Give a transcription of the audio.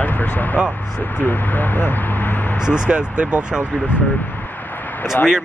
So. Oh, sick, dude. Yeah. So this guys, they both challenged me to start. It's weird.